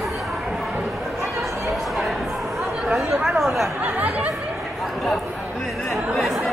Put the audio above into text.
Đáng yêu vãi lồn à.